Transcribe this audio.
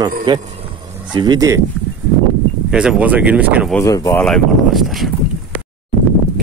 Gel. Zibidi. Neyse boza girmişken bozoyu bağlayayım arkadaşlar.